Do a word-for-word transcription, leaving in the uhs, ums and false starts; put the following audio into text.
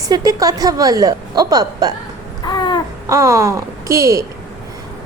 সাথে কথা বলো। ও পাপ্পা, অ কি?